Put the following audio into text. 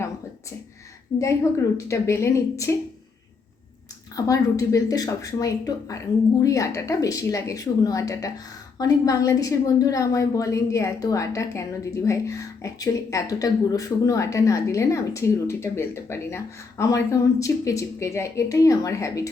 হচ্ছে। যাই হোক, রুটিটা বেলে নিচ্ছি। আবার রুটি বেলতে সবসময় একটু গুঁড়ি আটাটা বেশি লাগে, শুকনো আটাটা। অনেক বাংলাদেশের বন্ধুরা আমায় বলেন যে এত আটা কেন দিদিভাই? অ্যাকচুয়ালি এতটা গুঁড়ো শুকনো আটা না দিলে না আমি ঠিক রুটিটা বেলতে পারি না, আমার কেমন চিপকে চিপকে যায়, এটাই আমার হ্যাবিট।